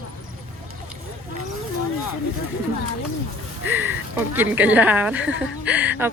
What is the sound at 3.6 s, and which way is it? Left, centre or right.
A woman's voice, centre.